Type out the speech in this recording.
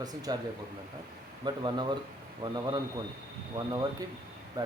Charge అయిపోతుందంట. But 1 hour అనుకోండి, 1 అవర్కి.